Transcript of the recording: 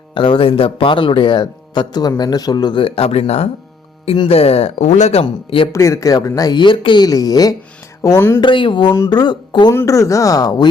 அதாவது இந்த பாடலுடைய தத்துவம் என்ன சொல்லுது அப்படின்னா, இந்த உலகம் எப்படி இருக்குது அப்படின்னா, இயற்கையிலேயே ஒன்றை ஒன்று கொன்று தான்.